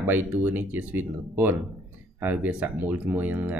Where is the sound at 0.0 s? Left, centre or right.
Right.